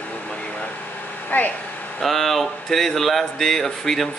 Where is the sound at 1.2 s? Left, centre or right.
Left.